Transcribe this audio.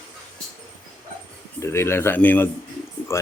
Dire lang sa mi mag.